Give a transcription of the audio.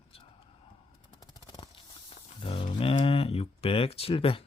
그 다음에 600, 700.